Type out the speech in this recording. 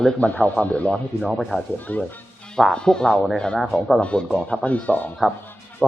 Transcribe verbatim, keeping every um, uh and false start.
และบรรเทาความเดือดร้อนให้พี่น้องประชาชนด้วย ฝากพวกเราในฐานะของกำลังพลกองทัพภาคที่สองครับ